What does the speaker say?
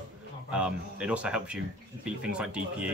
It also helps you beat things like DPE.